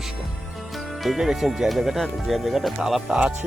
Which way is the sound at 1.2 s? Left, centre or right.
Centre.